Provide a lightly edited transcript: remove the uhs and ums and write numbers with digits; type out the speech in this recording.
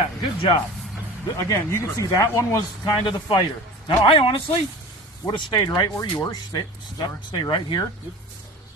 Good job. Again, you can see that one was kind of the fighter. Now, I honestly would have stayed right where you were. Stay right here. Yep.